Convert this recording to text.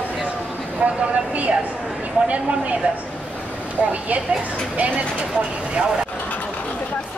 Fotografías y poner monedas o billetes en el tiempo libre. Ahora.